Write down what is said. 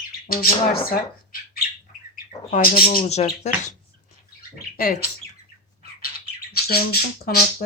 Uygularsak faydalı olacaktır. Evet. Kuşlarımızın kanatları.